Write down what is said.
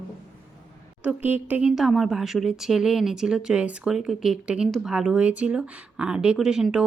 তো কেকটা কিন্তু আমার ভাসুরের ছেলে এনেছিল চয়েস করে, কেকটা কিন্তু ভালো হয়েছিল আর ডেকোরেশনটাও।